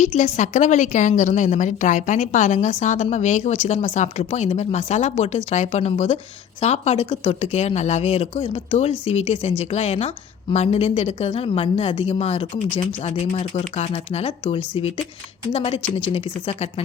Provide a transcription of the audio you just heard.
வீட்டில் சக்கரவள்ளி கிழங்கு இருந்தால் இந்த மாதிரி ட்ரை பண்ணி பாருங்கள். சாதாரணமாக வேக வச்சு தான் நம்ம சாப்பிட்ருப்போம். இந்த மாதிரி மசாலா போட்டு ட்ரை பண்ணும்போது சாப்பாடுக்கு தொட்டுக்கையாக நல்லாவே இருக்கும். இது மாதிரி தோல் சீவிட்டே செஞ்சுக்கலாம். ஏன்னா மண்ணுலேருந்து எடுக்கிறதுனால மண் அதிகமாக இருக்கும், ஜெம்ஸ் அதிகமாக இருக்க ஒரு காரணத்தினால தோல் சீவிட்டு இந்த மாதிரி சின்ன சின்ன பீசஸாக கட் பண்ணி.